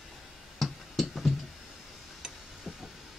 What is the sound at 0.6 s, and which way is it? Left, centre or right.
Music, centre.